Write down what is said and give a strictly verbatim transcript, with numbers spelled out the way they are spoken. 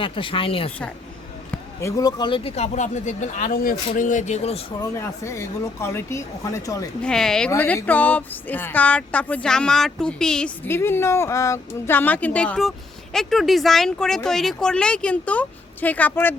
একটা শাইনি আছে। এগুলো কোয়ালিটি কাপড় আপনি দেখবেন আড়ংয়ে ফোরিংয়ে যেগুলো শোরুমে আছে, এগুলো কোয়ালিটি ওখানে চলে। হ্যাঁ, এগুলো যে টপস, হ্যাঁ। স্কার্ট, তারপর জামা, টু পিস, বিভিন্ন আহ, জামা কিন্তু একটু একটু ডিজাইন করে তৈরি করলেই কিন্তু সেই কাপড়ের।